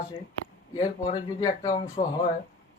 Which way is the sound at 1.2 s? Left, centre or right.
Centre.